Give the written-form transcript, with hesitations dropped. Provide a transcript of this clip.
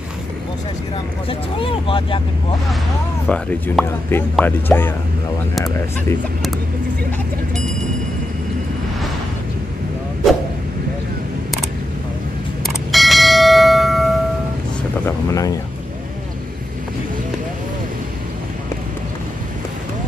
Secil banget yakin bos. Fahri Junior tim Padi Jaya melawan RS Team. Siapakah pemenangnya?